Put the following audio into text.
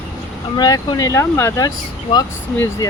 আমরা এখন এলাম mother's wax museum.